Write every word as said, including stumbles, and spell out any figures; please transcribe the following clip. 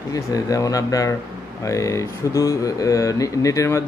ঠিক আছে, যেমন আপনার ওই শুধু নেটের মাধ্যমে।